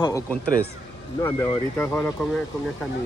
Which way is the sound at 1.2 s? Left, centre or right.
Centre.